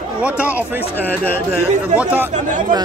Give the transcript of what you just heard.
Water office, the water.